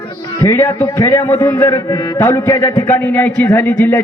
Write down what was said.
खेड्यामधून जर तालुक्याच्या ठिकाणी न्यायची झाली, जिल्ह्या.